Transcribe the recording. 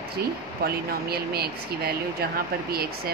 3 polynomial में x की value जहाँ पर भी x है।